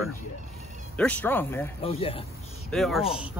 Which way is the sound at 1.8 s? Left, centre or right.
Centre.